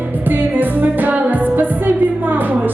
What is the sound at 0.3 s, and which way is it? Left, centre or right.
Music, right.